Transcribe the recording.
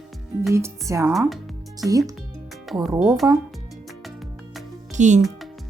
Вівця, кіт, корова, кінь.